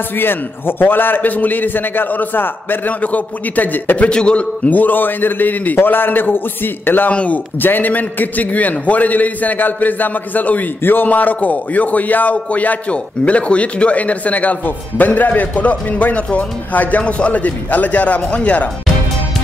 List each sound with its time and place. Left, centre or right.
0.2 s a man's voice: left
4.1 s a man's voice: centre; by 7.1 s left
7.1 s a man's voice: left